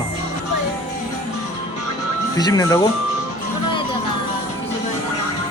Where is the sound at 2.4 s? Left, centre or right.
Centre.